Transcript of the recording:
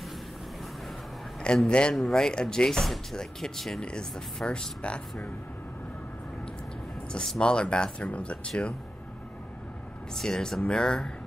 And then right adjacent to the kitchen is the first bathroom. It's a smaller bathroom of the two. You can see there's a mirror.